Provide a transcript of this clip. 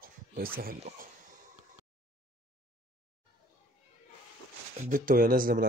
الله يسهل لكم. البت وهي نازلة من.